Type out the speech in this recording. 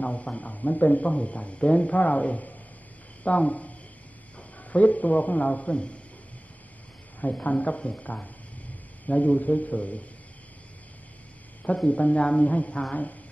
เอาฟันเอามันเป็นเพราะเหตุใดเป็นเพราะเราเอง ต้อง ฟิตตัวของเราขึ้น ให้ทันกับเหตุการณ์ อย่าอยู่เฉยๆสติปัญญามีให้ใช้